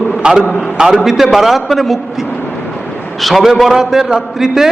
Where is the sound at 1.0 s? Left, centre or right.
Centre.